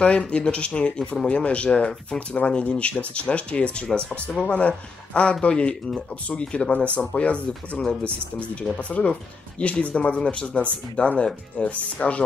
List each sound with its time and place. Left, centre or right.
0.0 s speech: left
8.7 s speech: left